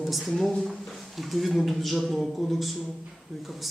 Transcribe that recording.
Постанови відповідно до бюджетного кодексу, яка